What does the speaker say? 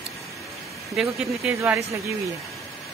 देखो कितनी तेज बारिश लगी हुई है।